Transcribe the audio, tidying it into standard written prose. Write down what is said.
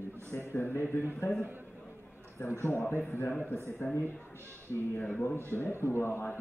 Le 17 mai 2013. Zabouchon, on rappelle que la monte cette année chez Boris Genet pour